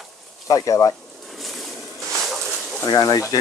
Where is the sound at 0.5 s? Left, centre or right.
Left.